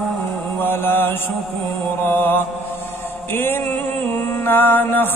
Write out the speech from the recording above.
ولا شكورا. إنا.